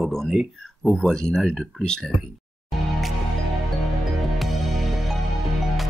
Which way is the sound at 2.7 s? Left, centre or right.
Centre.